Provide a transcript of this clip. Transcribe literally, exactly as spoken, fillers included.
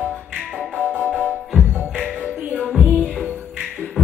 We don't need.